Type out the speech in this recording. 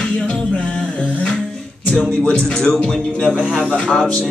Tell me what to do when you never have an option.